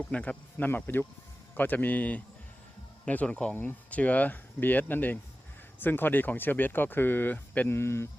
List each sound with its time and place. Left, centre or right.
0.0 s speech: centre
7.7 s speech: left